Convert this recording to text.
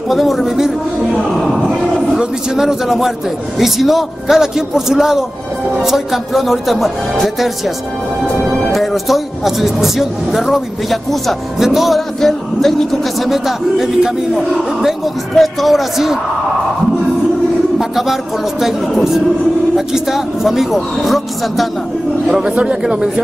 Podemos revivir los misioneros de la muerte. Y si no, cada quien por su lado. Soy campeón ahorita de tercias, pero estoy a su disposición de Robin, de Yakuza, de todo aquel técnico que se meta en mi camino. Vengo dispuesto ahora sí a acabar con los técnicos. Aquí está su amigo Rocky Santana. Profesor, ya que lo menciona.